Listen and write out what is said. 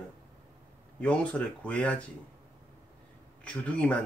용서를 구해야지. 주둥이만.